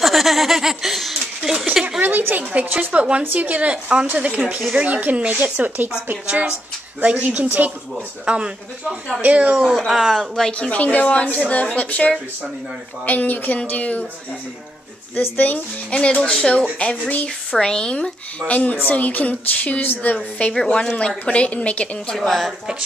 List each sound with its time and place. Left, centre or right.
0.0 s speech: centre
1.6 s a sound: centre
2.0 s speech: right
2.9 s a woman's voice: right
7.2 s speech: right
8.3 s a woman's voice: right
9.8 s speech: centre
10.3 s speech: centre
10.7 s a woman's voice: left
15.1 s a woman's voice: left
15.9 s a woman's voice: left
18.5 s a woman's voice: left
22.1 s speech: centre